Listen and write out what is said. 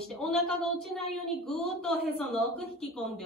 してお腹が落ちないようにぐーっとおへその奥引き込んで。